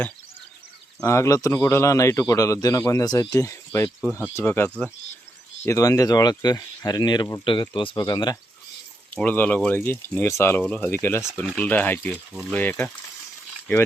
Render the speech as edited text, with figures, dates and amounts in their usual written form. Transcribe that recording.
ಆಗ್ಲತ್ತೂ ಕೊಡಲ್ಲ, ನೈಟು ಕೊಡಲ್ಲ. ದಿನಕ್ಕೆ ಒಂದೇ ಸತಿ ಪೈಪ್ ಹಚ್ಬೇಕಾಗ್ತದೆ. ಇದು ಒಂದೇ ಜೋಳಕ್ಕೆ ಹರಿ ನೀರು ಬಿಟ್ಟು ತೋರಿಸ್ಬೇಕಂದ್ರೆ ಉಳ್ದ ಹೊಲಗಳಿಗೆ ನೀರು ಸಾಲವಲ್ಲು. ಅದಕ್ಕೆಲ್ಲ ಸ್ಪ್ರಿಂಕ್ಲರ್ ಹಾಕಿ ಫುಲ್ಲು ಏಕ.